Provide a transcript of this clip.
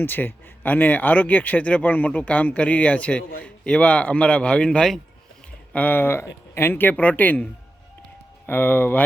છે અને આરોગ્ય ક્ષેત્રે પણ મોટું કામ કરી રહ્યા છે એવા અમારા ભાવિનભાઈ, NK protein.